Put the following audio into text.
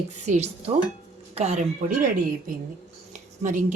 సీడ్స్తో కారం పొడి రెడీ అయిపోయింది. మరి.